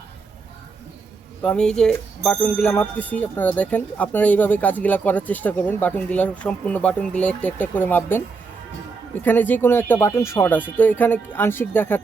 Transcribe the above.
তো আমি এই যে বাটনগুলা মাপতেছি, আপনারা দেখেন। আপনারা এইভাবে কাজগুলা করার চেষ্টা করবেন। বাটনগুলা, সম্পূর্ণ বাটনগুলা একটা একটা করে মাপবেন। এখানে যে কোনো একটা বাটন শর্ট আছে, তো এখানে আংশিক দেখাচ্ছে।